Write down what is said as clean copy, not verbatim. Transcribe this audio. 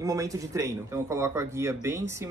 Em momento de treino. Então eu coloco a guia bem em cima.